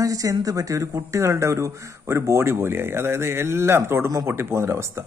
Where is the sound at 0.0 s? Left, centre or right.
Right.